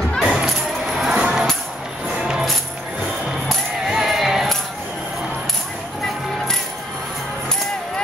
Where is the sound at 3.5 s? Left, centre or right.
Centre.